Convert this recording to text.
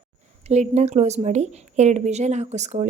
ಲಿಡ್ನ close ಮಾಡಿ 2 whistle ಹಾಕಿಸ್ಕೊಳ್ಳಿ.